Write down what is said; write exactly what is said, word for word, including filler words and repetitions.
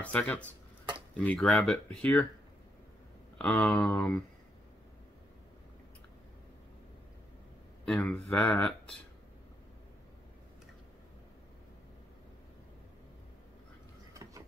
Seconds, and you grab it here. Um, and that.